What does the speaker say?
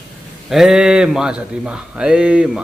હે મા સતી માં, હે મા.